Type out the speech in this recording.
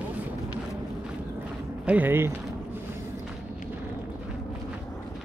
Hej hej.